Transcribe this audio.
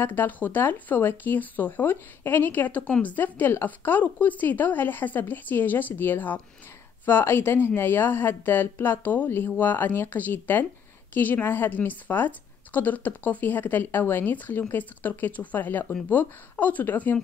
هكذا الخضار، الفواكه، الصحون، يعني كيعطيكم بزاف ديال الأفكار وكل سيده وعلى حسب الاحتياجات ديالها. فايضا هنايا هاد البلاطو اللي هو أنيق جدا كيجي مع هاد المصفات، تقدروا تطبقوا فيه هكذا الاواني تخليهم كيتقدروا كيتوفر على أنبوب أو توضعوا فيهم.